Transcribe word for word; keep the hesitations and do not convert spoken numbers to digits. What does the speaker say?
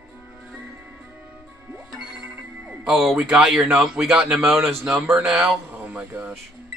Oh, we got your num- we got Nemona's number now? Oh my gosh.